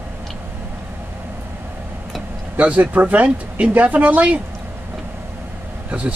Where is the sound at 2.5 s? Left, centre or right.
Right.